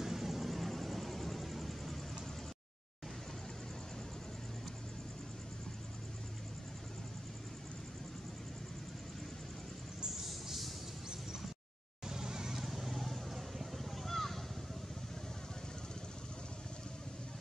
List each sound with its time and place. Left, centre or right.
0.0 s vehicle: centre
10.2 s a sound: centre
12.1 s vehicle: centre
12.5 s vehicle: centre